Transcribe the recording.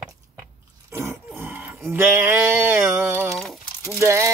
Damn. Damn.